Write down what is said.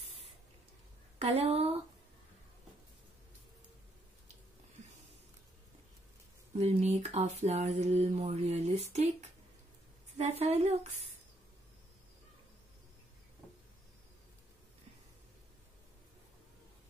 Color will make our flowers a little more realistic. So that's how it looks.